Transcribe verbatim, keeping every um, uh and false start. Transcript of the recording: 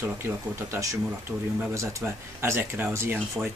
A kilakoltatási moratórium bevezetve ezekre az ilyenfajta.